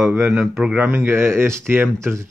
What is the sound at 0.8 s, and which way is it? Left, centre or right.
Speech, right.